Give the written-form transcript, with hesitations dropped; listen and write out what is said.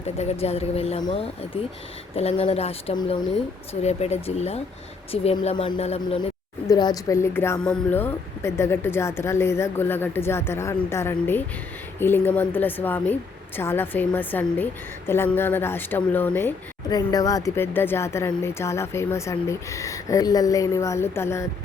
పెద్దగట్టు జాతరకు వెళ్ళాము. అది తెలంగాణ రాష్ట్రంలోని సూర్యాపేట జిల్లా చివ్వెంల మండలంలోని దురాజ్పల్లి గ్రామంలో పెద్దగట్టు జాతర లేదా గొల్లగట్టు జాతర అంటారండి. ఈ లింగమంతుల స్వామి చాలా ఫేమస్ అండి. తెలంగాణ రాష్ట్రంలోనే రెండవ అతిపెద్ద జాతర అండి. చాలా ఫేమస్ అండి. పిల్లలు లేని వాళ్ళు తల.